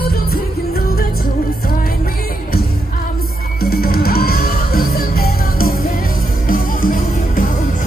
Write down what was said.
Taking over to find me. I'm.